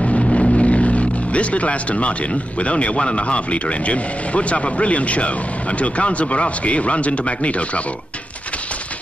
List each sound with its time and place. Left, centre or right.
0.0 s vehicle: left
2.6 s speech: left